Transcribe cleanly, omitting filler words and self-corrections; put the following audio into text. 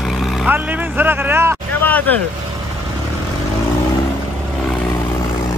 खाली भी सरक रहा, क्या बात है।